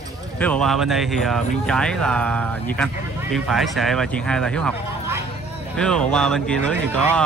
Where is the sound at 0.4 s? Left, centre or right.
Centre.